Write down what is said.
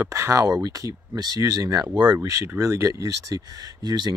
Power. We keep misusing that word. We should really get used to using